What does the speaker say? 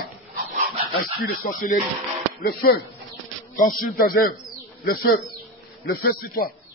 Esprit de sorcellerie. Le feu. Consume tes œuvres. Le feu. Le feu sur toi.